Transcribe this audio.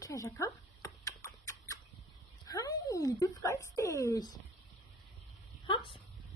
Treasure, komm. Hi, du freust dich. Hops.